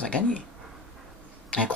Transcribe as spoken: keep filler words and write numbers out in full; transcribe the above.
A gagné.